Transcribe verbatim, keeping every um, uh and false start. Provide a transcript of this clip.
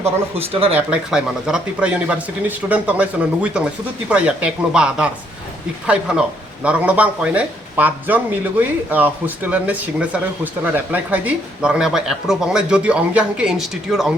Borokno hosteler apply khlai mano। যারা Tripura university ni student tongnai sono nugui tongnai, শুধু ত্রিপুরা ইয়া techno বা others ICFAI phano norokno bang koinai পাঁচজন মিলগৈ হোস্টেলের সিগনেচারে হোস্টেলের apply খাই দি, norokni abo approve ongnai। যদি অংয়া hingke institute.